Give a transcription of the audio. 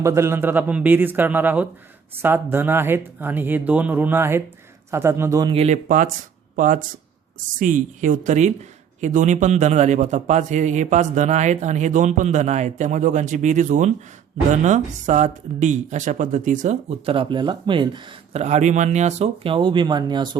बदलल्यानंतर आता आपण बेरीज करणार आहोत. 7 धन आहेत आणि हे 2 ऋण आहेत. 7तनं 2 गेले 5, 5 सी हे उत्तर येईल. हे दोन्ही पण धन झाले. आता 5 हे 5 धन आहेत आणि हे 2 पण धन आहेत, त्यामुळे दोघांची बेरीज होऊन धन 7 डी अशा पद्धतीचं उत्तर आपल्याला मिळेल. तर आडवी मान्य असो किंवा उभी मान्य असो.